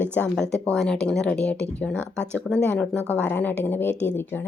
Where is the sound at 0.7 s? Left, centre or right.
Centre.